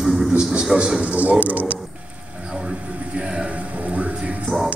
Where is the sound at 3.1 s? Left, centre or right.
Right.